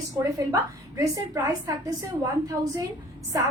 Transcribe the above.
করে ফেলবা। ড্রেসের প্রাইস থাকতেছে 1000।